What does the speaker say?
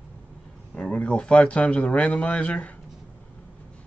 All right, we're going to go 5 times in the randomizer.